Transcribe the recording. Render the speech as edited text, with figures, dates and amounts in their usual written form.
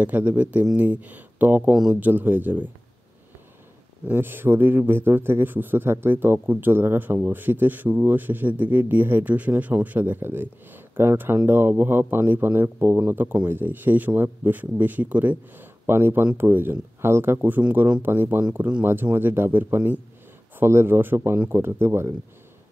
দেখা দেবে, তেমনি ত্বকও অনুজ্জ্বল হয়ে যাবে। শরীর ভেতর থেকে সুস্থ থাকলেই ত্বক উজ্জ্বল রাখা সম্ভব। শীতের শুরু ও শেষের দিকে ডিহাইড্রেশনের সমস্যা দেখা দেয়, কারণ ঠান্ডা আবহাওয়া পানি পানের প্রবণতা কমে যায়। সেই সময় বেশি করে পানি পান প্রয়োজন। হালকা কুসুম গরম পানি পান করুন। মাঝে মাঝে ডাবের পানি, ফলের রসও পান করতে পারেন।